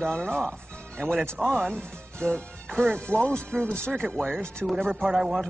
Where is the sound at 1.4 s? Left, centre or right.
Right.